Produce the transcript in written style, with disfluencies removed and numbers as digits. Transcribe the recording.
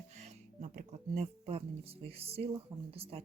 Наприклад, не впевнені в своїх силах, вам недостатньо.